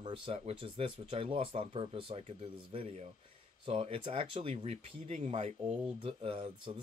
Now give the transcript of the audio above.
Set, which is this, which I lost on purpose so I could do this video. So it's actually repeating my old, so this